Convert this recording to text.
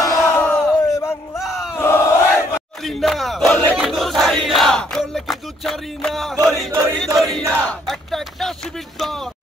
জয় বাংলা। না ধরলে কিন্তু ছাড়ি না, ধরলে কিন্তু ছাড়ি না, ধরি ধরি ধরি না। একটা একটা শিবির দল।